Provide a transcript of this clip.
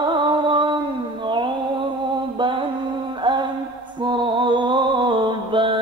عربا أترابا.